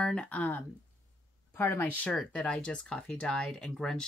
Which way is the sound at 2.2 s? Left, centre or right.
Left.